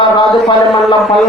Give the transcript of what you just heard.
రాజుపాలెం మండలం.